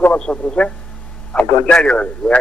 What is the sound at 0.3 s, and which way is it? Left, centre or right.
Speech, left.